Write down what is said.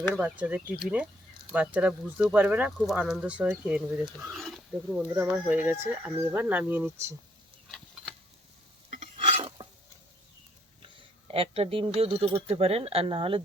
বাচ্চাদের টিফিনে, বাচ্চারা বুঝতেও পারবে না, খুব আনন্দের সঙ্গে খেয়ে নেবে। দেখুন দেখুন বন্ধুরা, আমার হয়ে গেছে। আমি এবার নামিয়ে নিচ্ছি। একটা ডিম দিয়েও দুটো করতে পারেন, আর না হলে।